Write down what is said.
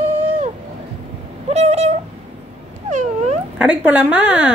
கடைக்கு போகலாமா?